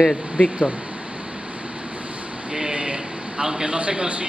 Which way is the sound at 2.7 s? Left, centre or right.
Right.